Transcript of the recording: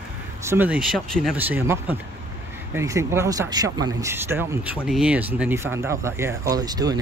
Some of these shops you never see them open. And you think, well, how's that shop managed to stay open 20 years? And then you find out that, yeah, all it's doing